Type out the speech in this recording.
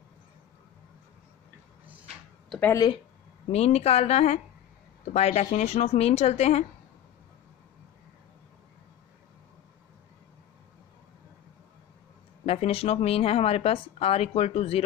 तो पहले मीन निकालना है, तो by definition of mean चलते हैं। Definition of mean है हमारे पास r equal to 0।